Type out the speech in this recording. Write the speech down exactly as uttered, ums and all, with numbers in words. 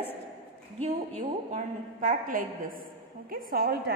Give you one pack like this. Okay, salt.